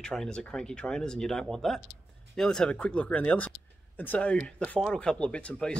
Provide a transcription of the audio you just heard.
Trainers are cranky trainers and you don't want that. Now let's have a quick look around the other side. And so the final couple of bits and pieces.